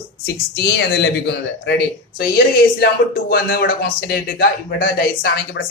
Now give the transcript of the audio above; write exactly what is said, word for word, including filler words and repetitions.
sixteen എന്ന് ലഭിക്കുന്നത്. Ready? So ഈ ഒരു കേസിലാകുമ്പോൾ ടു എന്ന് ഇവിടെ കോൺസ്റ്റന്റ് ആയിട്ട് എടുക്കുക. ഇവിടെ ഡൈസ് ആണെങ്കിൽ ഇവിടെ.